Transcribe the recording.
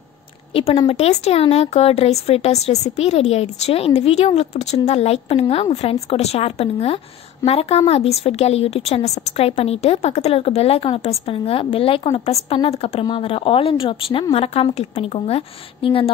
இப்போ நம்ம டேஸ்டியான curd rice fritters recipe ready ஆயிடுச்சு. இந்த வீடியோ உங்களுக்கு பிடிச்சிருந்தா லைக் பண்ணுங்கள், உங்கள் ஃப்ரெண்ட்ஸ் கூட ஷேர் பண்ணுங்கள். மறக்காமல் அபீஸ் ஃபுட் கேலி யூடியூப் சேனலை சப்ஸ்கிரைப் பண்ணிவிட்டு பக்கத்தில் இருக்க பெல் ஐக்கானை ப்ரெஸ் பண்ணுங்கள். பெல் ஐக்கானை ப்ரெஸ் பண்ணதுக்கப்புறமா வர ஆல் என்ற ஆப்ஷனை மறக்காமல் கிளிக் பண்ணிக்கோங்க. நீங்கள் அந்த